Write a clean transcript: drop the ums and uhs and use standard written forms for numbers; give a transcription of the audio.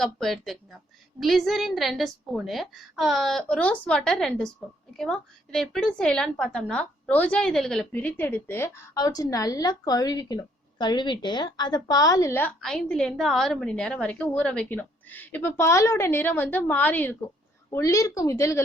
Cup எடுத்துக்கங்க. Glycerin 2 spoon, rose water 2 spoon. ஓகேவா? இதை எப்படி செய்யலாம்னு பார்த்தோம்னா, ரோஜா இதழ்களை பிரித்தெடுத்து அவற்றை நல்லா கழுவிக்கணும். கழுவிட்டு அதை பாலில் 5லேருந்து 6 மணி நேரம் வரைக்கும் ஊற வைக்கணும். இப்போ பாலோட நிறம் வந்து மாறி இருக்கும். உள்ளிருக்கும் இதழ்கள்.